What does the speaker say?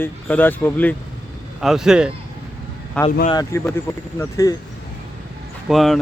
કદાચ પબ્લિક આવશે. હાલમાં આટલી બધી પબ્લિક નથી, પણ.